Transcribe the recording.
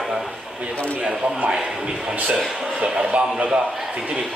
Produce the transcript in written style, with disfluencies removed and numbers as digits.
ก็มันจะต้องมีอัลบั้มใหม่ มีคอนเสิร์ตเปิดอัลบั้มแล้วก็ถึงจะมี